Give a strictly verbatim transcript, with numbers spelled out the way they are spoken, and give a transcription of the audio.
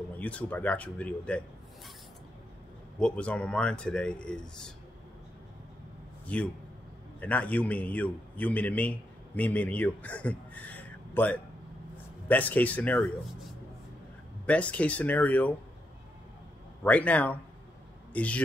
On YouTube, I got you video day. What was on my mind today is you. And not you meaning you. You meaning me, me meaning you. But best case scenario. Best case scenario right now is you.